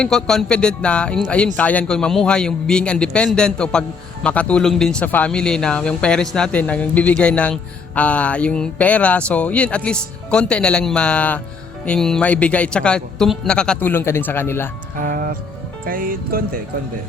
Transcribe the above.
Yung confident na yung, ayun, kayan ko yung mamuhay, yung being independent o pag makatulong din sa family na yung parents natin nagbibigay ng yung pera. So yun, at least konti na lang yung maibigay tsaka nakakatulong ka din sa kanila. Kahit konti, konti.